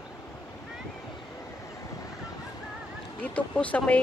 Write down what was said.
Dito po sa may